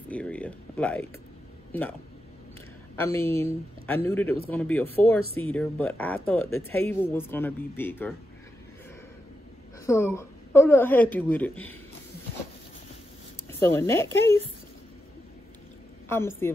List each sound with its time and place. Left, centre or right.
0.1 s a sound: centre
1.7 s speech: centre
3.0 s a man's voice: centre
9.8 s speech: centre
13.5 s a man's voice: centre
16.1 s a man's voice: centre